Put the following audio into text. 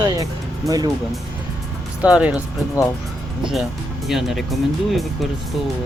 Як ми любимо. Старий розпредвал вже я не рекомендую використовувати.